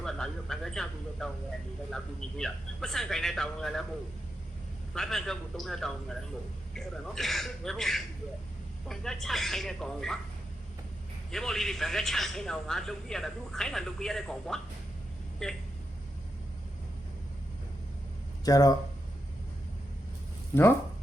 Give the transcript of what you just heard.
ကလာပြီးတော့ဘန်ကချပြီးတော့တောင်းရအနေနဲ့လာကူညီပေးတာ။ပတ်စံကိုင်တဲ့တောင်းရလည်းမဟုတ်ဘူး။ငါဘန်ကကိုတုံးတဲ့တောင်းရလည်းမဟုတ်ဘူး။ဟုတ်တယ်နော်။ရဲဘော်ကြီးရဲ့ဘန်ကချခိုင်းတဲ့ကောင်ကွာ။ရဲဘော်လေးတွေဘန်ကချခိုင်းတာကိုငါလုပ်ပြရတာသူခိုင်းတာလုပ်ပြရတဲ့ကောင်ကွာ။ကဲ ကြတော့နော်။